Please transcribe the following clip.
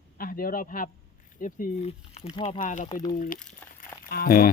อ่ะเดี๋ยวเราพา FC คุณพ่อพาเราไปดู เออ